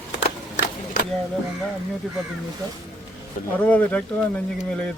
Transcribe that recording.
இந்தியாவில் வந்து 510 metre 60 tractor நெஞ்சுக்கு மேலே.